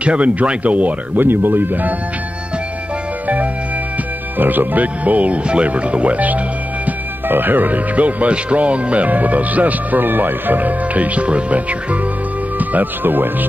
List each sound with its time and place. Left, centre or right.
0.0 s speech: right
1.2 s speech: right
4.4 s speech: right
12.5 s speech: right